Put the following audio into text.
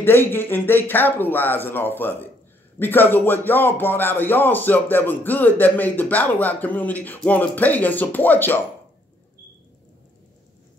They capitalizing off of it because of what y'all brought out of y'all self that was good, that made the battle rap community want to pay and support y'all.